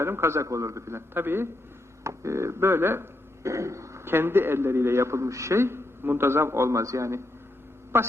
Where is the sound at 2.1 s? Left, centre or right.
Right.